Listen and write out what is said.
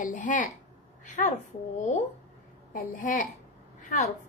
الهاء حرف، الهاء حرف.